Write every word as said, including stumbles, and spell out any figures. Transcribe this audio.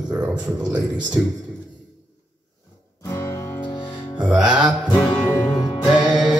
They're all for the ladies too. I put that.